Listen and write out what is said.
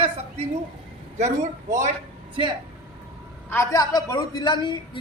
શક્તિનું જરૂર હોય છે. આજે આપણે ભરૂચ જિલ્લાની.